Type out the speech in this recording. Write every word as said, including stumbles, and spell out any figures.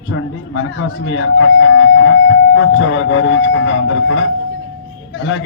కూర్చోండి, మన కోసం ఈ ఏర్పాట్లన్నీ కూడా కూర్చోవాలి, గౌరవించుకుందాం అందరూ కూడా. అలాగే.